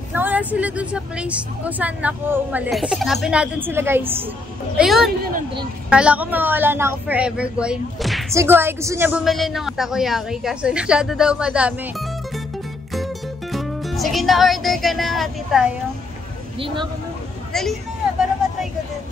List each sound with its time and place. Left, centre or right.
0.1 s a woman's voice: centre
12.9 s speech: centre
16.5 s speech: centre
17.5 s a sound: centre